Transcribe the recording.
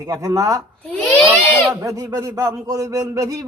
ঠিক আছে মা? আপনারা বেশি বেশি ব্যায়াম করবেন, বেশি।